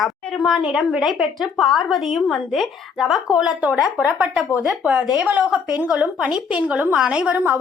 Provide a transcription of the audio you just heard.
பெருமானிடம் விடை பெற்று பார்வதியும் வந்து தவக்கோலத்தோட புறப்பட்ட போது தேவலோக பெண்களும் பணிப்பெண்களும் அனைவரும்.